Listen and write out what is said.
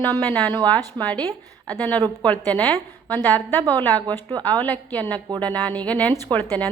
ಇನ್ನೊಮ್ಮೆ ನಾನು ವಾಶ್ ಮಾಡಿ ಅದನ್ನು ರುಬ್ಕೊಳ್ತೇನೆ. ಒಂದು ಅರ್ಧ ಬೌಲ್ ಆಗುವಷ್ಟು ಅವಲಕ್ಕಿಯನ್ನು ಕೂಡ ನಾನೀಗ ನೆನೆಸ್ಕೊಳ್ತೇನೆ.